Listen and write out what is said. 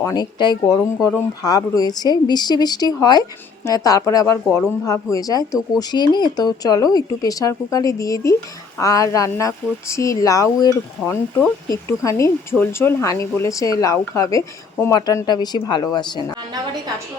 অনেকটাই গরম গরম ভাব রয়েছে, বৃষ্টি বৃষ্টি হয় তারপরে আবার গরম ভাব হয়ে যায়। তো কষিয়ে নিয়ে তো চলো একটু প্রেশার কুকারে দিয়ে দিই। আর রান্না করছি লাউয়ের ঘন্ট, একটুখানি ঝোল ঝোল। হানি বলেছে লাউ খাবে, ও মাটনটা বেশি ভালোবাসে না। রান্নাবাড়ি।